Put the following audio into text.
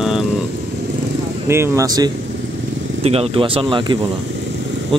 Ini masih tinggal 2 sound lagi bolo.